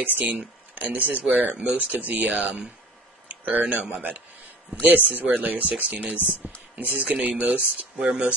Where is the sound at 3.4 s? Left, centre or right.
Right.